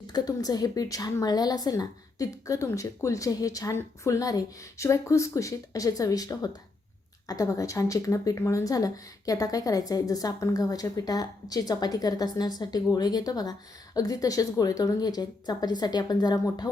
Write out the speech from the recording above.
जितकं तुमचं हे पीठ छान मळलेलं असेल ना तितकं तुमचे कुलचे हे छान फुलणारे, शिवाय खुसखुशीत असे चविष्ट होतात. आता बघा छान चिकनं पीठ मळून झालं की आता काय करायचं आहे, जसं आपण गव्हाच्या पिठाची चपाती करत असण्यासाठी गोळे घेतो बघा, अगदी तसेच गोळे तोडून घ्यायचे. चपातीसाठी आपण जरा मोठा